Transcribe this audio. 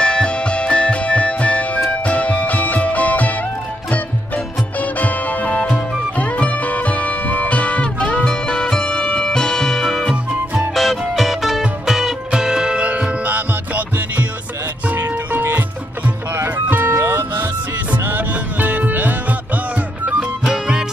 Well, Mama got the news and she took it to heart. Promises suddenly fell apart.